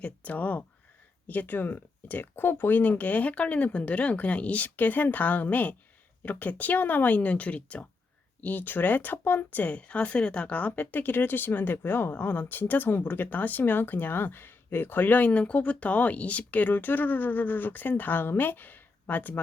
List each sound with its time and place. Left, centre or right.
0.0 s speech: left